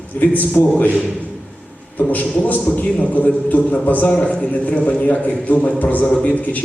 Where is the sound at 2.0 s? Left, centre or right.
Left.